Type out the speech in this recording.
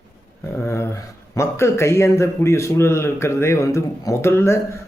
மக்கள் கையேந்தக்கூடிய சூழல் இருக்கிறதே வந்து முதல்ல.